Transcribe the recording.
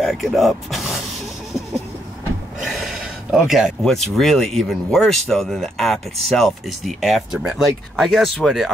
Cracking up. Okay, what's really even worse though than the app itself is the aftermath. Like, I guess what